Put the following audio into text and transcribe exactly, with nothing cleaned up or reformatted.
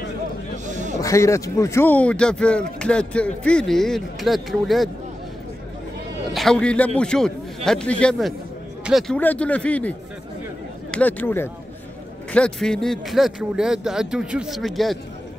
الخيرات موجودة في الثلاث فينين، ثلاث الأولاد، الحولي لا موجود. هاد الايامات ثلاث الأولاد ولا فيني؟ ثلاث الأولاد، ثلاث فينين، ثلاث الأولاد، عنده جوج سميات.